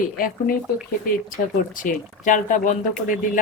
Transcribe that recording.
এখনই তো খেতে ইচ্ছা করছে। জালটা বন্ধ করে দিলাম।